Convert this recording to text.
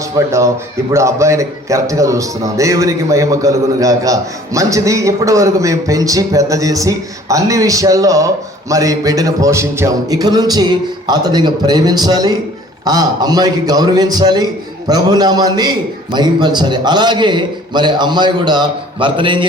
ఆశపడ్డాం. ఇప్పుడు ఆ అబ్బాయిని కరెక్ట్గా చూస్తున్నాం. దేవునికి మహిమ కలుగును గాక. మంచిది. ఇప్పటి వరకు మేము పెంచి పెద్ద చేసి అన్ని విషయాల్లో మరి బిడ్డను పోషించాము. ఇక నుంచి అతన్ని ప్రేమించాలి, ఆ అమ్మాయికి గౌరవించాలి, ప్రభునామాన్ని మహింపరచాలి. అలాగే మరి అమ్మాయి కూడా భర్తను ఏం